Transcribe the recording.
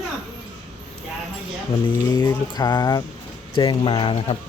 วันนี้ลูกค้าแจ้งมานะครับ